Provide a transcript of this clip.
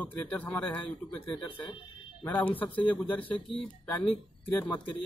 Creators हमारे हैं, YouTube के क्रिएटर्स हैं, मेरा उन सबसे ये गुजारिश है कि पैनिक क्रिएट मत करिए।